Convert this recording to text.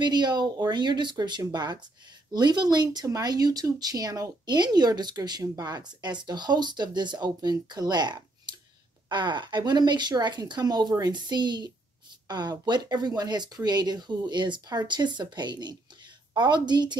Video or in your description box. Leave a link to my YouTube channel in your description box as the host of this OpenCollab. I want to make sure I can come over and see what everyone has created who is participating. All details.